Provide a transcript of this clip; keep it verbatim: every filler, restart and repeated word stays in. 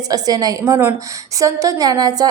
असे नाही. म्हणून संत ज्ञानाचा.